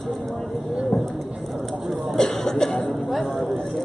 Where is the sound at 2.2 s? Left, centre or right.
Centre.